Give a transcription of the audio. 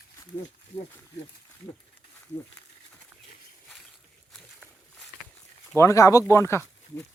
बोंड खा बघ, बोंड खा.